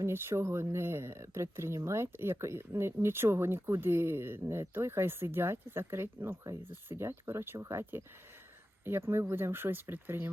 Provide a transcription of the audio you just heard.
Нічого не предприймайте, як нічого нікуди не той, хай сидять, закрить, ну, хай сидять, коротше, в хаті. Як ми будемо щось предприймати.